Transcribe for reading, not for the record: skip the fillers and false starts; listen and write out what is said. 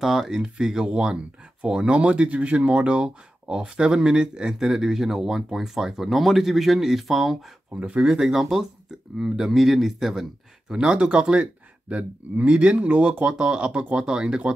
In figure 1 for a normal distribution model of 7 minutes and standard deviation of 1.5. So normal distribution is found from the previous examples, the median is 7. So now to calculate the median, lower quartile, upper quartile, interquartile.